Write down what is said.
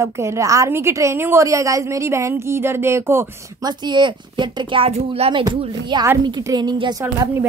सब खेल रहे हैं, आर्मी की ट्रेनिंग हो रही है गाइस मेरी बहन की। इधर देखो मस्त ये क्या झूला में झूल रही है आर्मी की ट्रेनिंग जैसे। और मैं अपनी।